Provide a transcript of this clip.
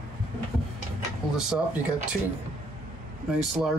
Pull this up, you got two nice large